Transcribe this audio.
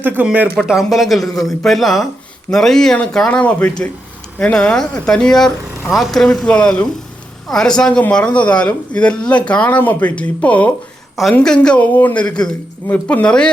1000க்கும் மேற்பட்ட அம்பலங்கள் இருந்தது. இப்போ எல்லாம் நிறைய எனக்கு காணாமல் போயிட்டு. ஏன்னா தனியார் ஆக்கிரமிப்புகளாலும் அரசாங்கம் மறந்ததாலும் இதெல்லாம் காணாமல் போயிட்டு. இப்போது அங்கங்கே ஒவ்வொன்று இருக்குது. இப்போ நிறைய.